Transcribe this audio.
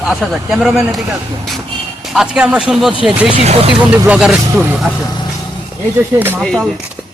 আসা যাক, ক্যামেরাম্যান এদিকে আসবে। আজকে আমরা শুনবো সে দেশি প্রতিবন্ধী ব্লগারের স্টোরি। আসেন, এই যে সেই মাতাল।